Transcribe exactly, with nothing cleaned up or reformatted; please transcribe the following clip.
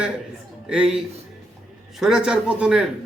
এই স্বৈরাচার পতনের।